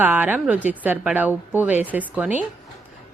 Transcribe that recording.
కారం, రుచికి సరిపడా ఉప్పు వేసేసుకొని.